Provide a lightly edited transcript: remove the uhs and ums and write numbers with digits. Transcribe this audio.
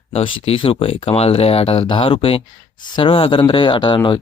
930 रुपये, कमाल दर आहे 8010 रुपये, सर्वसाधारण दर आहे 8009.